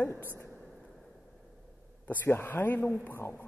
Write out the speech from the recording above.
Selbst, dass wir Heilung brauchen.